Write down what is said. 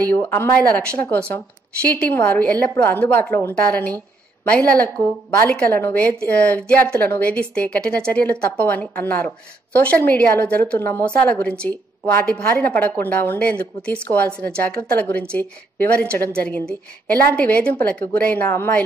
మరియు అమ్మాయిల రక్షణ కోసం she team వారు ఎల్లప్పుడూ అందుబాటులో ఉంటారని, మహిళలకు, బాలికలను, విద్యార్థులను వేధిస్తే కఠిన చర్యలు తప్పవని అన్నారు. సోషల్ మీడియాలో జరుగుతున్న మోసాల గురించి, వాటి బారిన పడకుండా ఉండేందుకు తీసుకోవాల్సిన జాగ్రత్తల గురించి వివరించడం జరిగింది. ఎలాంటి వేధింపులకు గురైన అమ్మాయిలు.